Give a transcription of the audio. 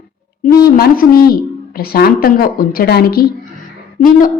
నీ మనసుని ప్రశాంతంగా ఉంచడానికి, నిన్ను.